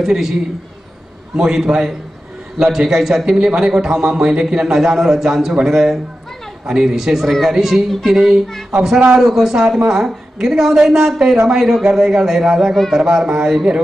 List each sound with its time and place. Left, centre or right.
0.0 s a man's voice: centre
9.6 s a man's voice: centre